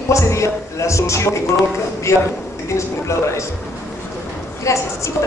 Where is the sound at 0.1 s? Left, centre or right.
Left.